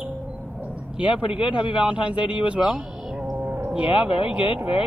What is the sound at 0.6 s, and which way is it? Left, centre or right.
A man's voice, right.